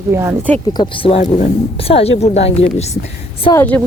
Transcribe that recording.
Bu yani. Tek bir kapısı var buranın. Sadece buradan girebilirsin. Sadece bu.